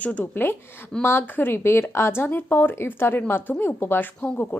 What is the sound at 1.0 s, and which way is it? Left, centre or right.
A woman's voice, left.